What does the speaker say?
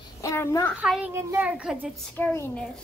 And I'm not hiding in there because it's scariness.